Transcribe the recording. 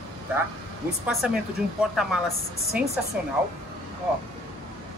Tá? O espaçamento de um porta-malas sensacional, ó.